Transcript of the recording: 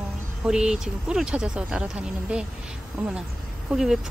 벌이 지금 꿀을 찾아서 날아다니는데, 어머나, 거기 왜